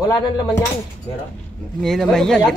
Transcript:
Wala nang laman yan. Meron. May laman yan.